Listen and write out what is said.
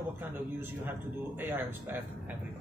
What kind of use you have to do, I respect everybody.